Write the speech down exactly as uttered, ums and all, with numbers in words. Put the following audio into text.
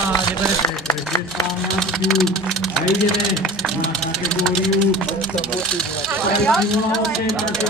A ideme na kategóriu.